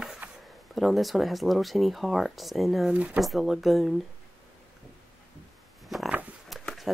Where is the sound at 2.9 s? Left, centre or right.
Right.